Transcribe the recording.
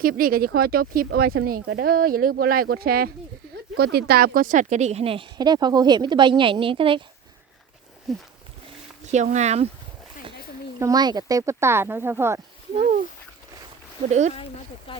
คลิปนี้ก็จะขอจบคลิปเอาไว้ส่ำนี้ก็เด้อ อย่าลืมกดไลค์กดแชร์ กดติดตามกดสั่นกระดิ่งให้แน่ ให้ได้ผักโขเห็ดมีแต่ใบใหญ่นี่ก็ได้ เขียวงาม หน่อไม้ก็เต็มกระตาเนาะชาวพอด บ่ได้อึด มาแต่ไกล